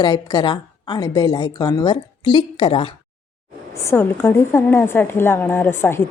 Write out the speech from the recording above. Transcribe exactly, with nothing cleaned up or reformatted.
Subscribe करा आणि bell आयकॉनवर क्लिक करा. सोलकढी करण्यासाठी लागणारं साहित्य.